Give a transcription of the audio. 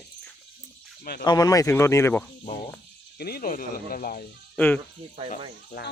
เอามันไหม้ถึงรถนี้เลยบ่ บ่ อันนี้รอยละลาย เออ ที่ไฟไหม้